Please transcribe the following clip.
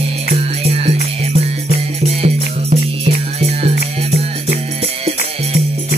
आया है मंदिर में जोगी आया है मंदिर में।